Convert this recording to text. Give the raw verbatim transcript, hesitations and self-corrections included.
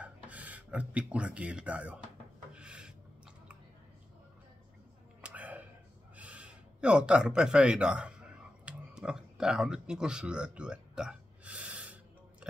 Nyt pikkusen kiiltää jo. Joo, tää rupee feidaa. No, tää on nyt niinku syöty, että.